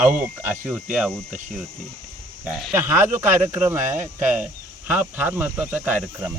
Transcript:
अहो अशी होती, अहो तशी होती. काय हा जो कार्यक्रम आहे, काय हा फार महत्त्वाचा कार्यक्रम आहे.